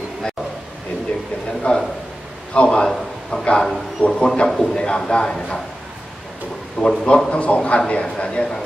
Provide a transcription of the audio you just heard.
เห็นอย่างนั้นก็ เข้ามาทำการตรวจค้นจับกลุ่มในอาร์มได้นะครับ ส่วนรถทั้งสองคันเนี่ยทาง